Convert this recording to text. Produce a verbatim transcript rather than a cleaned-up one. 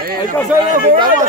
Hay que hacer una fogata.